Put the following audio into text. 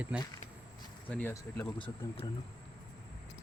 येत नाही, पण या साईडला बघू शकता मित्रांनो.